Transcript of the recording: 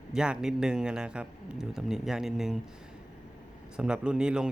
ยากนิดนึงนะครับ ดูตำหนิยากนิดนึง สำหรับรุ่นนี้ลง